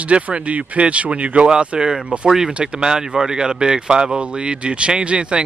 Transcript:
Different do you pitch when you go out there and before you even take the mound, you've already got a big 5-0 lead? Do you change anything